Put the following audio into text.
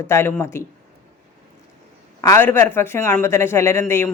കൊടുത്താലും മതി. ആ ഒരു പെർഫെക്ഷൻ കാണുമ്പോൾ തന്നെ ചിലരെന്ത് ചെയ്യും,